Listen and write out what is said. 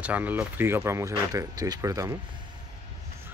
ఛానల్లో ఫ్రీగా ప్రమోషన్ అయితే చేసి పెడతాము.